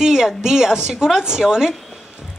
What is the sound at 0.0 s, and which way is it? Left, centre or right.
A man's voice, centre.